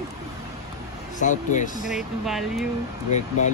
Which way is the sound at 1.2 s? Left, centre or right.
Left.